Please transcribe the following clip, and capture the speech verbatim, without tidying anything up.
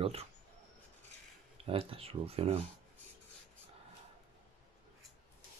Otro. Ya está solucionado.